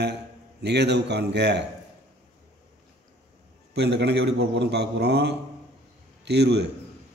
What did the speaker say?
நிகழ்தகவு காண்க. இப்போ இந்த கணக்கு எப்படி போட போகிறோம்னு பார்க்க போகிறோம். தீர்வு.